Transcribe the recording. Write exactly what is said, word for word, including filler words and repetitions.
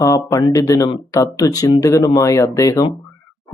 മഹാപണ്ഡിതനും തത്ത്വചിന്തകനുമായ അദ്ദേഹം.